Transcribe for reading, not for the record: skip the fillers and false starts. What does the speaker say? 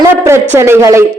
பிரச்சனைகளை.